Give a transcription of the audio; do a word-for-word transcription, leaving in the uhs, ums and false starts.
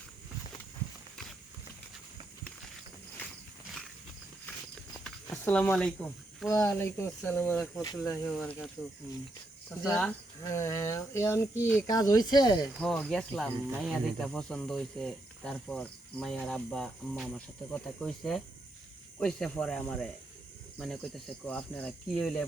আসসালামু আলাইকুম। ওয়ালাইকুম আসসালাম রহমতুল্লাহি বারাকাতু। চাচা। হ্যাঁ হ্যাঁ, এখন কি কাজ হইছে? হ, গেছলাম, মাইয়া দেখা পছন্দ হইছে। তারপর মাইয়ার আব্বা আম্মা আমার সাথে কথা কইছে, কইছে পরে আমারে মানে কইতেছে কো আপনারা কি হইলে।